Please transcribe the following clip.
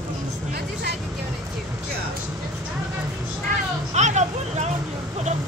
I just had to give it to you. Yeah. I don't put it on you. Put up.